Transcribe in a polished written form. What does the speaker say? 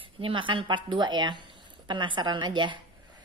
Ini makan part 2 ya. Penasaran aja.